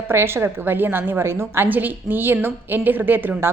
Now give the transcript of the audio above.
പ്രേക്ഷകർക്ക് വലിയ നന്ദി പറയുന്നു. അഞ്ജലി, നീയെന്നും എന്റെ ഹൃദയത്തിലുണ്ടാകും.